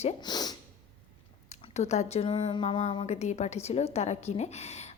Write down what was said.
তো তার জন্য মামা আমাকে দিয়ে পাঠিয়েছিল, তারা কিনে।